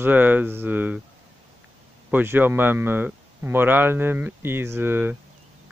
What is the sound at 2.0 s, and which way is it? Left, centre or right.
Speech, centre.